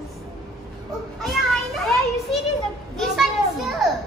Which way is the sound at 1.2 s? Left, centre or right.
Centre.